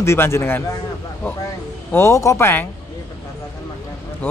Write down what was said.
Di panjenengan? Oh, Kopeng.